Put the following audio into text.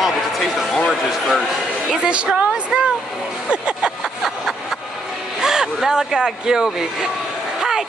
But you taste the oranges first. Is it strong snow? Malachi kill me. Hi,